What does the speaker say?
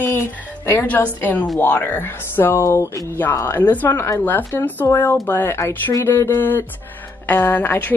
They are just in water. So yeah, and this one I left in soil, but I treated it, and I treated